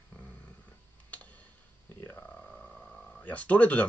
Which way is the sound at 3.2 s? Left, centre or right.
Centre.